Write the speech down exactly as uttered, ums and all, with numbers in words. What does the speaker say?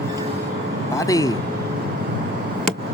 Patty.